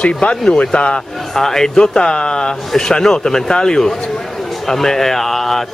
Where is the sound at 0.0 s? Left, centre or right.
Left.